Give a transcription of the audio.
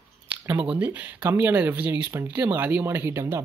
நமக்கு வந்து கம்மியான ரெஃப்ரிஜரண்ட் யூஸ் பண்ணிட்டு நம்ம அதிகமான ஹீட்டை வந்து.